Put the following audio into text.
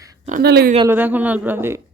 ঠান্ডা লেগে গেল দেখো না প্রান্তে।